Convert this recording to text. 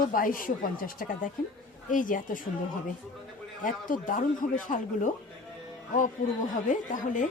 2250 টাকা। দেখেন এই যে এত সুন্দর হবে, এত দারুণ হবে শালগুলো, অপূর্ব হবে। তাহলে।